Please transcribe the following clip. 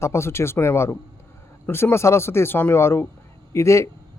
తపస్సు చేసుకునేవారు. నృసింహ సరస్వతి స్వామివారు ఇదే.